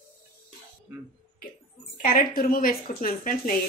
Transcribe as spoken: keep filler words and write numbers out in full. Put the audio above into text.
Carrot తురుము వేసుకుంటున్నాను friends నెయ్యి.